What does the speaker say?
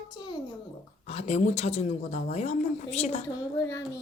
찾는 거. 아, 네모 찾는 거 나와요? 한번 봅시다. 그리고 동그라미.